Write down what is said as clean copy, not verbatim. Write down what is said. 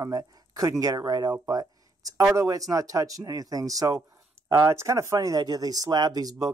From it. Couldn't get it right out, but it's out of the way. It's not touching anything. So it's kind of funny the idea they slab these books.